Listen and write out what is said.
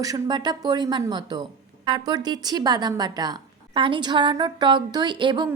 রসুন বাটা পরিমাণ মতো। তারপর দিচ্ছি বাদাম বাটা, পানি ঝরানো টক দই এবং